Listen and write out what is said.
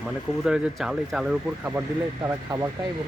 মানে কবুতরের যে চাল, এই চালের উপর খাবার দিলে তারা খাবার খায় এবং